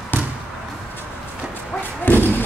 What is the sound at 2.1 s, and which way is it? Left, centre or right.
Speech, left.